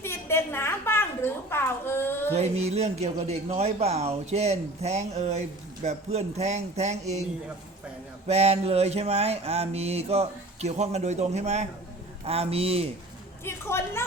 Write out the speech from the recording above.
ติดเด็กหนาบ้างหรือเปล่าเอ่ย เคยมีเรื่องเกี่ยวกับเด็กน้อยเปล่า เช่น แท้งเอ่ยแบบเพื่อนแท้งแท้งเอง มีครับแฟนครับ แฟนเลยใช่ไหมมีก็เกี่ยวข้องกันโดยตรงใช่ไหม มี กี่คนเล่า